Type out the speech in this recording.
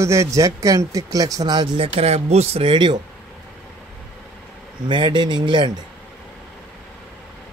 Jack and tick collection आज लेकर आए Bush radio, made in England.